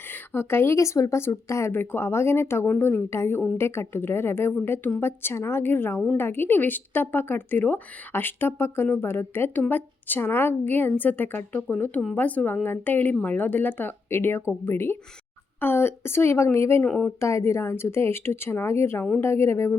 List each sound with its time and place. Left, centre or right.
0.1 s speech: left
1.7 s speech: left
16.8 s speech: centre
17.2 s speech: left